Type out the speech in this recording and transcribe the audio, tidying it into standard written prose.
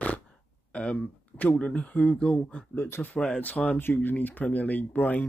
Jordan Hugill looked a threat at times using his Premier League brain.